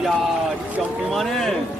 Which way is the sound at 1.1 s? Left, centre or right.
Centre.